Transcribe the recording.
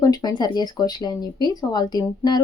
కొంచెం సరి చేసుకోవచ్చులే అని చెప్పి. సో వాళ్ళు తింటున్నారు.